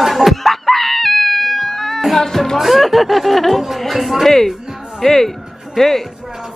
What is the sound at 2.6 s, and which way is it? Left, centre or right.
Speech, centre.